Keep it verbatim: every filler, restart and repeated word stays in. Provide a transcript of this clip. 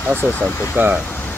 麻生さんとか。